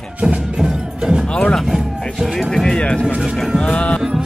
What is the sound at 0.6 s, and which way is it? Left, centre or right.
Music, centre.